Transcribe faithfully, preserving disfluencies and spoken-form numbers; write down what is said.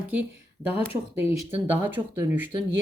Daha çok değiştin, daha çok dönüştün.